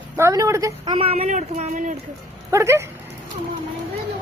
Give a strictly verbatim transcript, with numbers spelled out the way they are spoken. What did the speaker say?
മാമന് കൊടുക്ക്. ആ, മാമന് കൊടുക്ക്, മാമന് കൊടുക്ക്. കൊടുക്ക്.